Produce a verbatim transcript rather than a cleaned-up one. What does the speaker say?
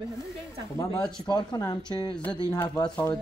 خب من باید چیکار کنم که ضد این حرف باید ثابت؟